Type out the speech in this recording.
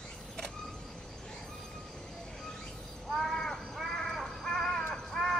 (no speech)